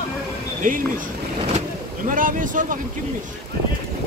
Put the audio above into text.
Değilmiş. Ömer abiye sor bakayım kimmiş?